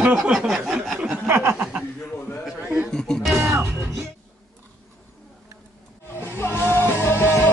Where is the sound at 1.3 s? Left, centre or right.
Right.